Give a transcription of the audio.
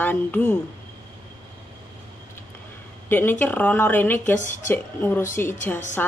Randu. Dek niki rono rene, guys, jek ngurusi ijazah.